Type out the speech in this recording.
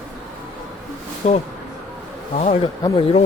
또, 아, 이거 한번 이런.